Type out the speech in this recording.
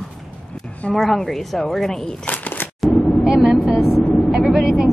And we're hungry, so we're gonna eat. Hey Memphis, everybody thinks